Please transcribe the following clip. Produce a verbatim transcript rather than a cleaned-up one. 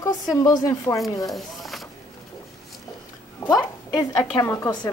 Symbols and formulas. What is a chemical symbol?